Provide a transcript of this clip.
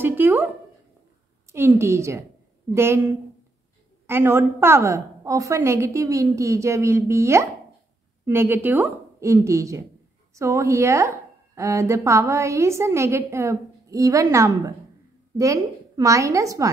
Positive integer. Then an odd power of a negative integer will be a negative integer. So here the power is a negative even number. Then minus 1.